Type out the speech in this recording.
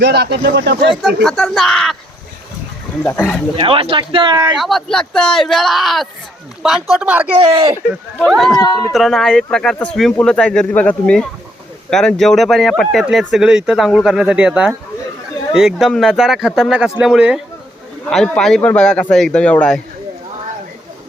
एकदम खतरनाक. यावंच लागतंय. यावंच लागतंय वेळास बाणकोट मार्गे. मित्रांनो, हा एक प्रकारचा स्विमिंग पूलच आहे. गर्दी बघा तुम्ही, कारण जेवढ्या पण या पट्ट्यातले आहेत सगळे इथंच आंघोळ करण्यासाठी आता. एकदम नजारा खतरनाक असल्यामुळे आणि पाणी पण बघा कसा आहे, एकदम एवढा आहे.